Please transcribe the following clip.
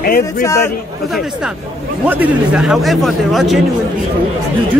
Everybody, Because I understand. What they do is that, however, there are genuine people who do.